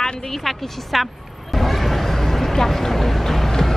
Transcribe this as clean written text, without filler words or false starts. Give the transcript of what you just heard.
Chissà che ci sta. Mi piace tutto.